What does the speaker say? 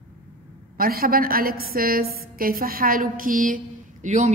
مرحبا ألكسس، كيف حالك؟ اليوم.